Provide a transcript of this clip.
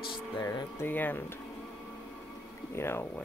There at the end. You know,